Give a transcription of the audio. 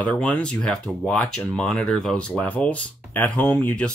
Other ones, you have to watch and monitor those levels. At home, you just